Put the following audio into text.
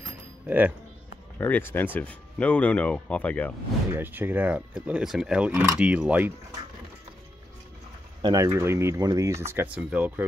Yeah, very expensive. No, no, no. Off I go. Hey guys, check it out. It's an LED light. And I really need one of these. It's got some Velcro